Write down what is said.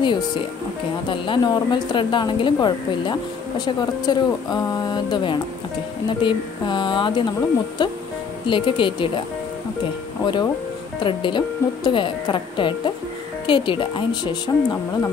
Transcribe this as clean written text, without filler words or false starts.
Use ചെയ്യാം. Okay, അതല്ല normal thread ആണെങ്കിലും കുഴപ്പമില്ല, പക്ഷേ കുറച്ചൊരു ഇത് വേണം. ഓക്കെ, എന്നിട്ട് ഈ ആദ്യം നമ്മൾ മുത്ത് ഇതിലേക്ക് കയറ്റിയിടുക. ഓക്കെ, ഓരോ ത്രെഡിലും മുത്ത് കറക്റ്റായിട്ട് കയറ്റിയിടുക. അതിന് ശേഷം നമ്മൾ